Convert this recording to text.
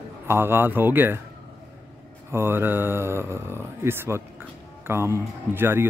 आगाज़ हो गया और इस वक्त काम जारी।